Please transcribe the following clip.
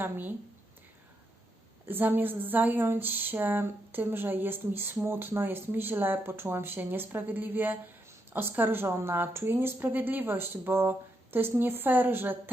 Zamiast zająć się tym, że jest mi smutno, jest mi źle, poczułam się niesprawiedliwie oskarżona, czuję niesprawiedliwość, bo to jest nie fair, że